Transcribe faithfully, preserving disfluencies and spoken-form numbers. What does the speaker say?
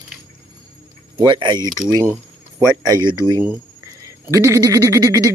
What are you doing? What are you doing? Gede gede gede gede gede.